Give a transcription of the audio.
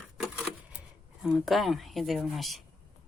Вмикаємо і дивимося.